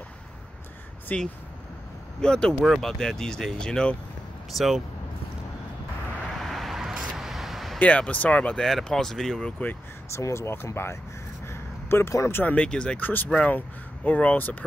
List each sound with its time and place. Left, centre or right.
1.1 s speech: left
4.5 s speech: centre
6.3 s a sound: centre
7.8 s speech: left
8.5 s speech: centre
9.6 s speech: left
10.0 s speech: left
11.4 s a sound: left
12.4 s speech: left
13.0 s speech: left